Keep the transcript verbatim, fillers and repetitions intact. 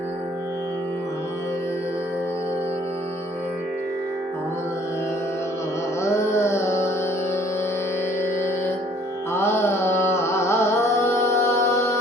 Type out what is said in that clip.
ಆ.